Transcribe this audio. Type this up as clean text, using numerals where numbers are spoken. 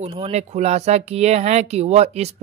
उन्होंने खुलासा किए हैं कि वह इस।